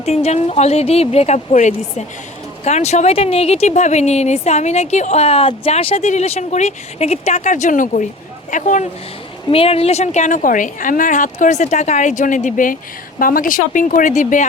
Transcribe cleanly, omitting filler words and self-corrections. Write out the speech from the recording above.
তিনজন already breakup করে দিছে, কারণ সবাই এটা নেগেটিভভাবে নিয়ে নিছে। আমি নাকি যার সাথে রিলেশন করি নাকি টাকার জন্য করি। এখন মেয়েরা রিলেশন কেন করে? আমার হাত খরচের টাকা আরেকজনে দিবে বা আমাকে শপিং করে দিবে।